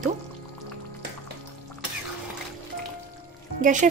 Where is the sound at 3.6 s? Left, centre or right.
Centre.